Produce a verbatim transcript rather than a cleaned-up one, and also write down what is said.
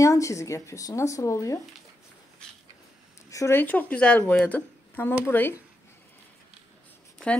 Yan çizgi yapıyorsun. Nasıl oluyor? Şurayı çok güzel boyadın. Ama burayı.